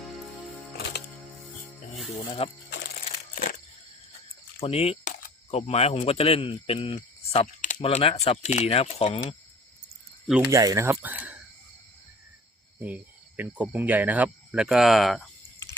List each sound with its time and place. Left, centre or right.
0.8 s music: left
2.4 s speech: left
4.6 s speech: left
10.2 s speech: centre
12.8 s speech: centre